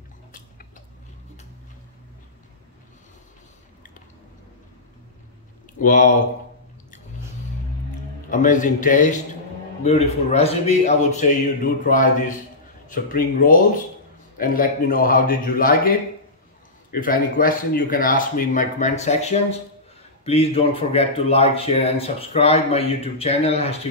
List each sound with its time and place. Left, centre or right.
5.8 s speech: left
8.3 s speech: left